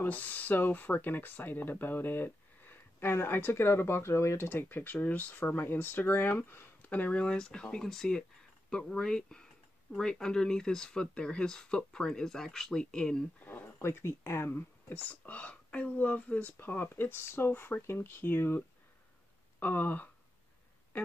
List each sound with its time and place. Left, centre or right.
0.0 s speech: left
13.4 s speech: left
19.6 s speech: left